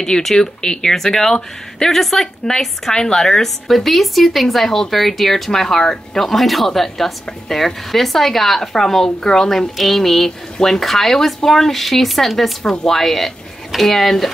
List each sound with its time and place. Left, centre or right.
0.0 s a woman's voice: centre